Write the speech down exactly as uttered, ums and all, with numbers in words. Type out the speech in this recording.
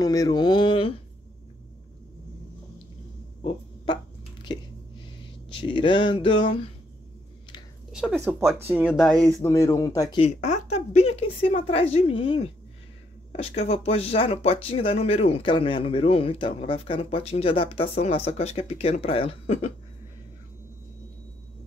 Número um. Opa, aqui. Tirando. Deixa eu ver se o potinho da ex número um tá aqui. Ah, tá bem aqui em cima, atrás de mim. Acho que eu vou pôr já no potinho da número um, que ela não é a número um, então. Ela vai ficar no potinho de adaptação lá, só que eu acho que é pequeno pra ela.